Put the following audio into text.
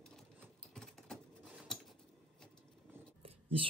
Issu